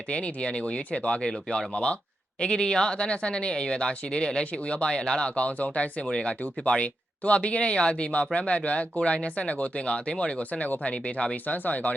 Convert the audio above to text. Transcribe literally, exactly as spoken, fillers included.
တင်းနီ D N A ကိုရွေးချယ်သွားခဲ့တယ်လို့ပြောရတော့မှာပါ။ အေကီတီကအသက်နှစ်ဆယ့်နှစ်နှစ်အရွယ်သာရှိသေးတဲ့လက်ရှိဥရောပရဲ့အလားအလာအကောင်းဆုံးတိုက်စစ်မှူးတွေကတူဖြစ်ပါတယ်။သူကပြီးခဲ့တဲ့ရာသီမှာ Frankfurt အတွက်ကိုယ်တိုင်နှစ်ဆယ့်နှစ်ဂိုးသွင်းကအသင်းဖော်တွေကိုဆယ့်နှစ်ဂိုးဖန်တီးပေးထားပြီးစွမ်းဆောင်ရည်ကောင်း